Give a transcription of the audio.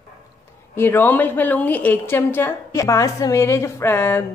ये raw milk में लूँगी 1 चमचा। बाद से मेरे जो।